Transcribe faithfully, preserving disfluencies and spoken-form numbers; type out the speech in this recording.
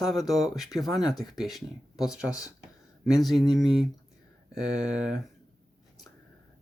Do śpiewania tych pieśni podczas między innymi.